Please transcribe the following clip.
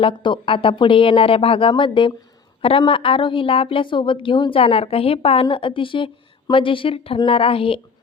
लागतो. आता पुढे येणाऱ्या भागामध्ये रमा आरोहीला आपल्यासोबत घेऊन जाणार का हे पाहणं अतिशय मजेशीर ठरणार आहे.